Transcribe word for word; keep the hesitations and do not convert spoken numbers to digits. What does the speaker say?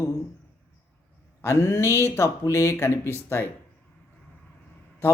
అన్నీ తప్పులే కనిపిస్తాయి.